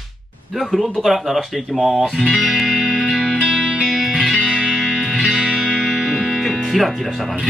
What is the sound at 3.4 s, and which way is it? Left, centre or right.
Music, centre.